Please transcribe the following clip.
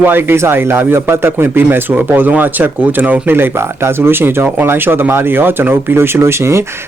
ပွားရေးကိစ္စတွေလာပြီးတော့ပတ်သက်ခွင့်ပေးမယ်ဆိုအပေါ်ဆုံးကချက်ကိုကျွန်တော်တို့နှိပ်လိုက်ပါ။ဒါဆိုလို့ရှိရင်ကျွန်တော် online shop သမားတွေရောကျွန်တော်တို့ပြီးလို့ရှိလို့ရှိရင်